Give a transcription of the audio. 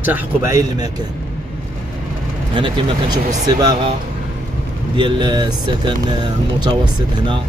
التحقوا بعين المكان. هنا كما كنشوفوا الصباغه ديال السكن المتوسط هنا.